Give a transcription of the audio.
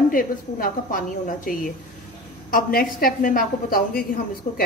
1 tablespoon आपका पानी होना चाहिए। अब नेक्स्ट स्टेप में मैं आपको बताऊंगी कि हम इसको।